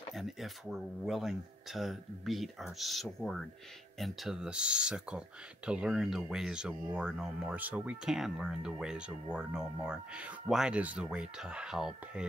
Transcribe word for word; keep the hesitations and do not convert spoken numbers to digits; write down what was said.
And if we're willing to beat our sword into the sickle, to learn the ways of war no more, so we can learn the ways of war no more. Why does the way to hell paved?